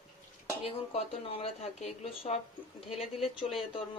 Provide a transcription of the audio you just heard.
দেখুন কত নোংরা থাকে, এগুলো সব ঢেলে দিলে চলে যেত ওর।